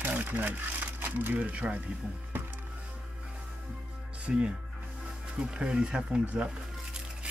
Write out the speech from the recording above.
Tonight. We'll give it a try, people. See ya. Let's go pair these headphones up.